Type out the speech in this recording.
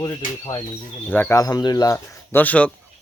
যাক আলহামদুলিল্লাহ। দর্শক।